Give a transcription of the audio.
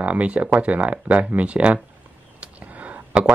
Mình sẽ quay trở lại đây, mình sẽ quay.